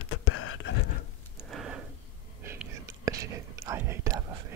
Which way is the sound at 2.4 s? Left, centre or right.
Right.